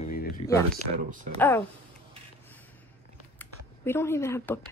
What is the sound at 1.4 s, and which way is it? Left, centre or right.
Speech, centre.